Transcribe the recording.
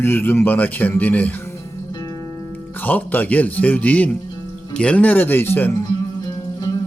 Yüzlüm bana kendini. Kalk da gel sevdiğim, gel neredeysen.